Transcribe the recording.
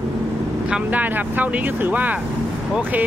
ทำได้นะครับ เท่านี้ก็ถือว่าโอเค